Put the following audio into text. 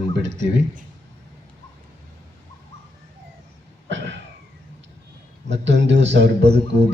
ಬಿಡ್ತೀವಿ. ಮತ್ತೊಂದು ದಿವಸ ಅವ್ರ ಬದುಕು.